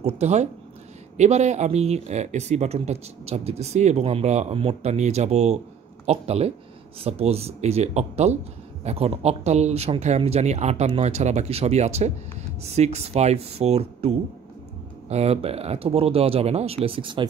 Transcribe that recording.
করতে হয়। এবারে আমি এসি বাটনটা চাপ দিতেছি এবং আমরা মোডটা নিয়ে যাব অক্টালে। সাপোজ এই যে অক্টাল, এখন অক্টাল সংখ্যায় আমি জানি 8 আর 9 ছাড়া বাকি সবই আছে। 6542, এত বড় দেওয়া যাবে না আসলে, 65।